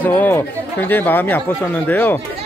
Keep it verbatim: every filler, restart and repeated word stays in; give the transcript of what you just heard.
굉장히 마음이 아팠었는데요.